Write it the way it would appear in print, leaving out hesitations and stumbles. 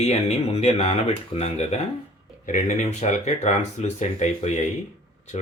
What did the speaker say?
బియ్యాన్ని ముందే నానబెట్టుకున్నాం కదా, 2 నిమిషాలకే ట్రాన్స్లూసెంట్ అయిపోయాయి.